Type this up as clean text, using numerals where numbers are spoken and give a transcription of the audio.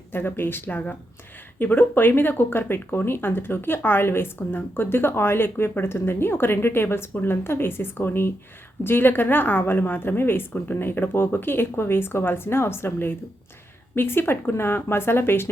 మెత్తగా పేస్ట్ లాగా. ఇప్పుడు పొయ్యి మీద కుక్కర్ పెట్టుకొని అందులోకి ఆయిల్ వేసుకుందాం. కొద్దిగా ఆయిల్ ఎక్కువే పడుతుందండి. ఒక 2 టేబుల్ స్పూన్లంతా వేసేసుకొని జీలకర్ర ఆవాలు మాత్రమే వేసుకుంటున్నాయి. ఇక్కడ పోపుకి ఎక్కువ వేసుకోవాల్సిన అవసరం లేదు. మిక్సీ పట్టుకున్న మసాలా పేస్ట్ని.